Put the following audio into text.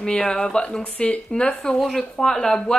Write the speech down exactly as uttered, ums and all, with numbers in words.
Mais euh, voilà, donc c'est neuf euros je crois la boîte.